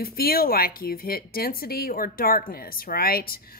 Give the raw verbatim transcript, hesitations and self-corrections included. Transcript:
You feel like you've hit density or darkness, right?